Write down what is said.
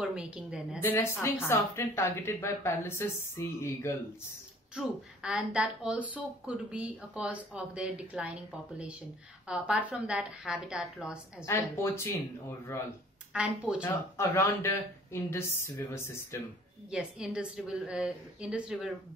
For making their nests. The nestlings are often targeted by Pallas's sea eagles. True, and that also could be a cause of their declining population. Apart from that, habitat loss as well. And poaching overall. And poaching. Around the Indus River system. Yes, Indus River.